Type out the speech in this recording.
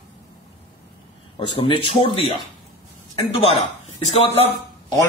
और इसको हमने छोड़ दिया एंड दोबारा। इसका मतलब।